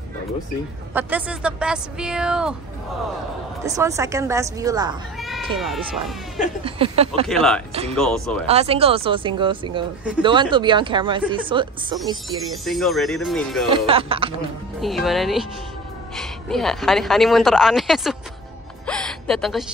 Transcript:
Bagus sih. But this is the best view. This one second best view lah. Okay lah, this one. Okay lah, single also eh. Single also, single, single. Don't want to be on camera, see, so so mysterious. Single ready to mingle. Ini gimana nih? Ini honeymoon teraneh, sumpah. Datang ke.